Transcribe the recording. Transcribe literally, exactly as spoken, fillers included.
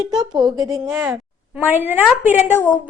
இருக்க போகுதுங்க. மனிதனா பிறந்த.